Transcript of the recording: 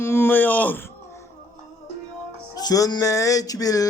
Sönmek.